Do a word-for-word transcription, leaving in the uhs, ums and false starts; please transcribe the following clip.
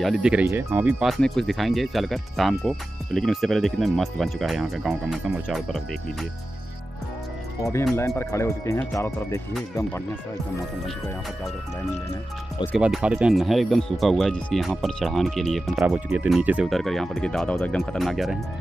हरियाली दिख रही है। हम अभी पास में कुछ दिखाएंगे चलकर शाम को, तो लेकिन उससे पहले देखिए कितना मस्त बन चुका है यहाँ का गाँव का मौसम। और चारों तरफ देख लीजिए। तो अभी हम लाइन पर खड़े हो चुके हैं, चारों तरफ देखिए एकदम बढ़िया सा एकदम मौसम बन चुका है। यहाँ पर चारों तरफ लाइन ही लाइन है। और उसके बाद दिखा देते हैं नहर एकदम सूखा हुआ है, जिसकी यहाँ पर चढ़ाने के लिए खराब हो चुकी है। तो नीचे से उतर कर यहाँ पर देखिए दादा वादा एकदम खतरनाक जा रहे हैं।